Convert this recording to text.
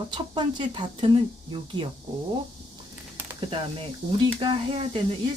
첫 번째 다트는 여기였고, 그 다음에 우리가 해야 되는 1